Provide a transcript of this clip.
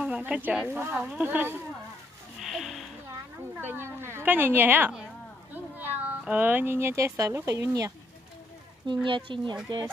Mà có chỗ có nhiều nhiều hả? Ờ, nhiều nhiều chơi sợ lúc cái nhiều nhiều nhiều chi nhiều chơi.